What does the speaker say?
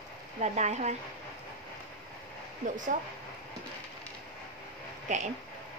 Và đài hoa. Độ xốp. Kẽm.